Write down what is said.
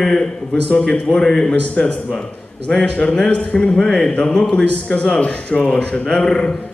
Високі твори мистецтва. Знаєш, Ернест Хемінгуей давно колись сказав, що шедевр.